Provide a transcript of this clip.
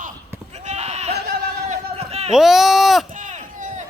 Oh!